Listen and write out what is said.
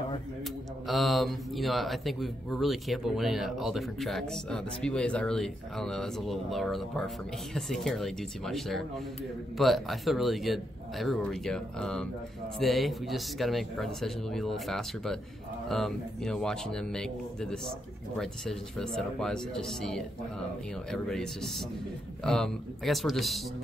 You know, I think we're really capable of winning at all different tracks. The speedways, I don't know, that's a little lower on the bar for me because you can't really do too much there. But I feel really good everywhere we go. Today, we just got to make right decisions. We'll be a little faster, but you know, watching them make the right decisions for the setup wise, I just see, you know, everybody's just, I guess we're just